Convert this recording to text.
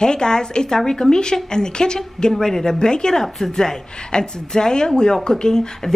Hey guys, it's Arika Misha in the kitchen getting ready to bake it up today. And today we are cooking